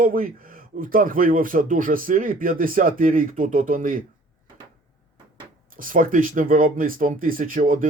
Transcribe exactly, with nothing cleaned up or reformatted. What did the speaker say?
Танк виявився дуже сирий. п'ятдесятий рік тут от вони з фактичним виробництвом тисячі.